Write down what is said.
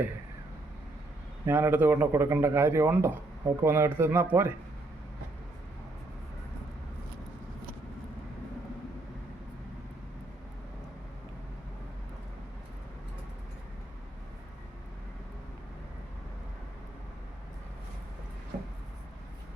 ഞാനെടുത്ത് കൊണ്ട് കൊടുക്കേണ്ട കാര്യമുണ്ടോ? അവൾക്ക് വന്ന് എടുത്ത് തന്നാൽ പോരെ?